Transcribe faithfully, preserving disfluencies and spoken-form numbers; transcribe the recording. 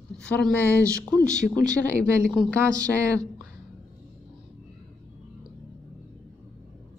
الفرماج، كلشي كلشي غيبان لكم كاشير.